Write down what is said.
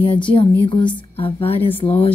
Ia de amigos a várias lojas.